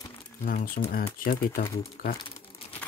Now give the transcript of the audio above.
Langsung aja kita buka.